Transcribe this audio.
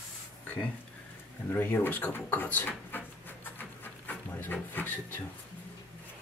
Okay, and right here was a couple cuts. Might as well fix it too.